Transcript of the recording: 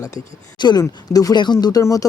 থেকে। চলুন, দুপুর এখন 2টোর মতো।